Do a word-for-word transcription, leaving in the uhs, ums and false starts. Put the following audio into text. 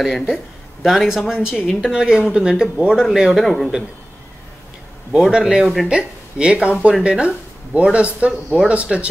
అంటే దానికి సంబంధించి ఇంటర్నల్గా ఏముంటుందంటే బోర్డర్ లేఅవుట్ అని ఒకటి ఉంటుంది. బోర్డర్ లేఅవుట్ అంటే ఏ కాంపోనెంట్ అయినా బోర్డర్స్తో బోర్డర్స్ టచ్.